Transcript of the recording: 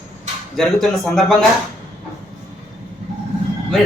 జరుగుతున్న సందర్భంగా మరి.